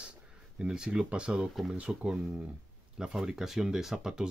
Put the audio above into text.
En el siglo pasado comenzó con la fabricación de zapatos.